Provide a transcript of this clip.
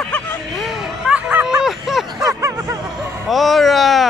Alright.